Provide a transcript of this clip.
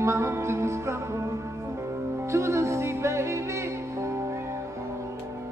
Mountains crumble to the sea, baby.